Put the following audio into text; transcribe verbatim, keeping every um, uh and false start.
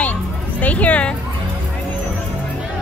Stay here.